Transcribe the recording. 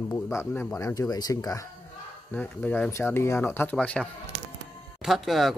Bụi bặm này bọn em chưa vệ sinh cả. Đấy, bây giờ em sẽ đi nội thất cho bác xem. Thất.